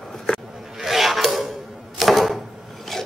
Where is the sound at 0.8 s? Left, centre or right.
Centre.